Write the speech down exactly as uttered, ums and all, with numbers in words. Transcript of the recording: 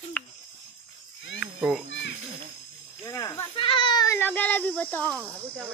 ତ ଲଗେଇଲେ ବି ବତ।